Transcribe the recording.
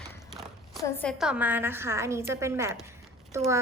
ส่วนเซตต่อมานะคะ อันนี้จะเป็นแบบตัว